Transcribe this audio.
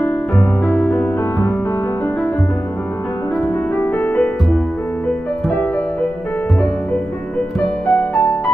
(no speech)